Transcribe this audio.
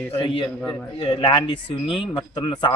Land ఇష్యూని మొత్తం.